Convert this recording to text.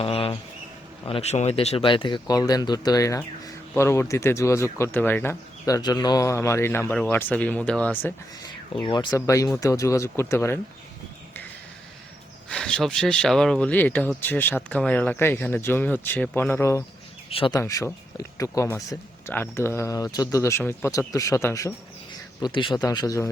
অনেক সময় দেশের বাইরে থেকে কল দেন, ধরতে পারি না, পরবর্তীতে যোগাযোগ করতে পারি না। তার জন্য আমার এই নাম্বারে হোয়াটসঅ্যাপ ইমো দেওয়া আছে, হোয়াটসঅ্যাপ বা ইমোতেও যোগাযোগ করতে পারেন। সবশেষ আবারও বলি, এটা হচ্ছে সাতখামাইর এলাকা। এখানে জমি হচ্ছে 15 শতাংশ, একটু কম আছে, 14.75 শতাংশ। প্রতি শতাংশ জমি।